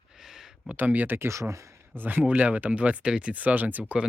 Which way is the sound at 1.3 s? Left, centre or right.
Right.